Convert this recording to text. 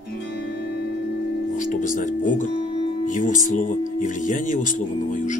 Но чтобы знать Бога, Его Слово и влияние Его Слова на мою жизнь,